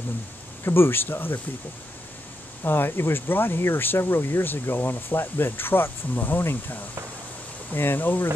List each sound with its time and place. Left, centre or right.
0.7 s speech: left
2.6 s speech: left